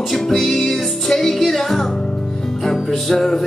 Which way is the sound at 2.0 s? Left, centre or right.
Centre.